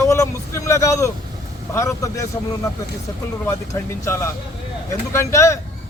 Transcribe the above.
కేవలం ముస్లింలే కాదు, భారతదేశంలో ఉన్న ప్రతి సెక్యులర్ వాది ఖండించాలా. ఎందుకంటే